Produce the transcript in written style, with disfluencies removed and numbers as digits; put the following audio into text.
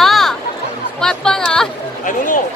Ah, what happened? I don't know.